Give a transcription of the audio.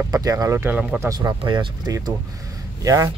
Cepat ya kalau dalam kota Surabaya seperti itu ya.